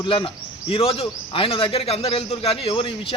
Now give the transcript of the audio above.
మురళన్న. ఈరోజు ఆయన దగ్గరికి అందరు వెళ్తున్నారు కానీ ఎవరు ఈ విషయాన్ని.